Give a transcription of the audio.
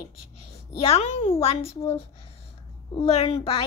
Young ones will learn by